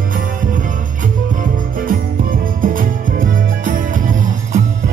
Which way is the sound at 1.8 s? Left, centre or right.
Right.